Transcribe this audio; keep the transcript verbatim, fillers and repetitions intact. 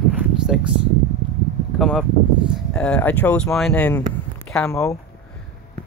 Sticks come up. Uh, I chose mine in camo.